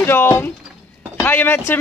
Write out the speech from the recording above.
Dan? Ga je met de